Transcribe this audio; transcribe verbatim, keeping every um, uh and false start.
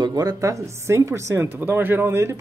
Agora tá cem por cento. Vou dar uma geral nele.